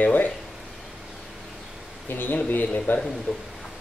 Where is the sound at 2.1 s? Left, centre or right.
Left.